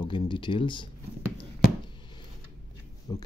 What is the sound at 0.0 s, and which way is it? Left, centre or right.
Speech, centre.